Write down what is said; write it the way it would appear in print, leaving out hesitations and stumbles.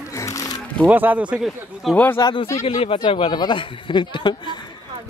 वो शायद उसी के लिए बचा हुआ था, पता।